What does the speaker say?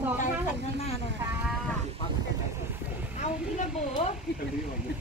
256 ข้างหน้าหน่อย เอาที่ระเบิด